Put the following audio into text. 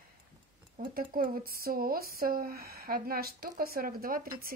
Вот такой вот соус. Одна штука 42,39.